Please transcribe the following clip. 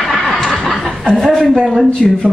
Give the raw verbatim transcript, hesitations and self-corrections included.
An Irving Berlin tune from